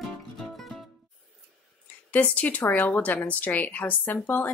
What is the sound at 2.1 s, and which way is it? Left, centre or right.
A woman's voice, left.